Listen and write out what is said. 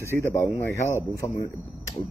Necesita para un ahijado, para un familiar.